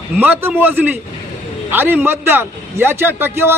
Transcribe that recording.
मतमोजणी आणि मतदान याच्या टक्केवारी.